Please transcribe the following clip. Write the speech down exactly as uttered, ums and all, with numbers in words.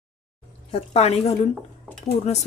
ह्यात पाणी घालून पूर्ण.